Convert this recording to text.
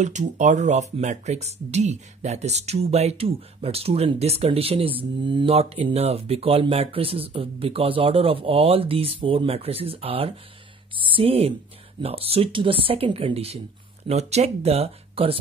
To order of matrix D, that is 2 by 2. But student, this condition is not enough because order of all these four matrices are same. Now switch to the second condition. Now check the